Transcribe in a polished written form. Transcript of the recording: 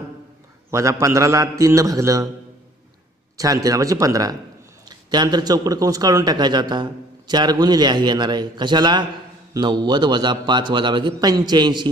वजा 15ला 3न भागलं, छान, 3 पाचे 15. त्यानंतर चौकट कंस काढून टाकायचा. आता 4 गुणिले आहे येणार आहे कशाला? 90 वजा 5 वजा बाकी 85.